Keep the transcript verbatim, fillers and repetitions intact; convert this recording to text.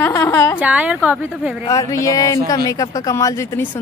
चाय और कॉफी तो फेवरेट। और ये इनका मेकअप का कमाल जो इतनी सुंदर।